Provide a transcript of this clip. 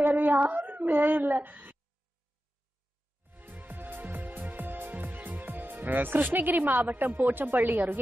வேற யாருமே இல்லை. கிருஷ்ணகிரி மாவட்டம் போச்சம்பள்ளி அருகே.